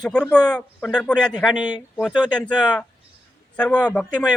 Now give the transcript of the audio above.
सुखरूप पंढरपूर या ठिकाणी पोहोचो, त्यांचं सर्व भक्तिमय.